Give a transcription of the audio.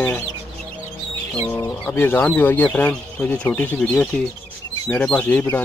तो अभी अजान भी हो रही है फ्रेंड। तो ये छोटी सी वीडियो थी मेरे पास, यही बताने।